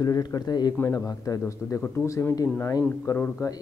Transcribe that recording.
करता है, एक महीना भागता है दोस्तों। देखो 279 करोड़ का।